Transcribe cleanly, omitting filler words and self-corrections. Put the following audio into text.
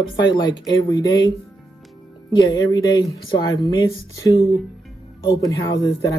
Website like every day. Yeah, every day. So I missed 2 open houses that I